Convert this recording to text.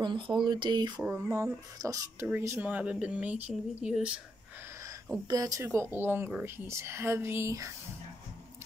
On holiday for a month. That's the reason why I haven't been making videos. Alberto got longer, he's heavy.